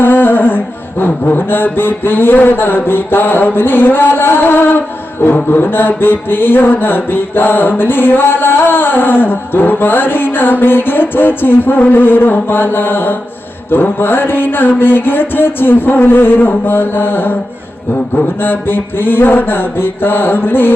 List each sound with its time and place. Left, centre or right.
0.0 s humming: left
5.2 s mantra: left
18.4 s mantra: left